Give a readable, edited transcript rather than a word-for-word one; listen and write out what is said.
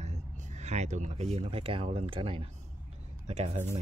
2 tuần là cây dương nó phải cao lên cỡ này nè, nó cao hơn cái này.